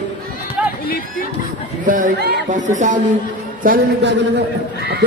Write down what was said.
Bye. Pass to Sally. Sally nagdadala na.